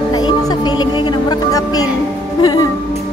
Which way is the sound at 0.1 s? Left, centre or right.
Centre.